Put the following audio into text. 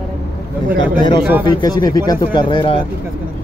El cartero, Sofi, ¿qué significa en tu carrera?